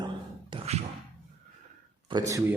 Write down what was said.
Так що працює.